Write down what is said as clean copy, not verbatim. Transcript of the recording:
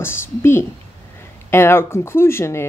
B. And our conclusion